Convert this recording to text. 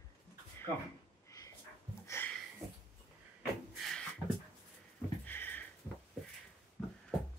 Kom.